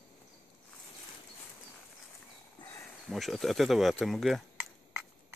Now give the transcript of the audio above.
Может, от этого, от МГ.